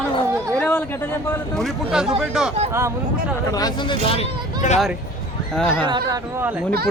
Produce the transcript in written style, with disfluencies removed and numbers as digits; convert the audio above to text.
వేరే వాళ్ళకి ఎట్లా చెప్పగలుగుతాం? మునిపుట్ట చూపెట్టు. మునిపుట్ట. రాసింది దారి. దారి. ఆహా. అటు పోవాలి. ముని.